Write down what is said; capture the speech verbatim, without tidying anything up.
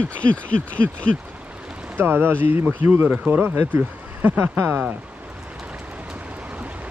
Хит, хит, хит, хит, хит. Да, даже имах и удара, хора. Ето го.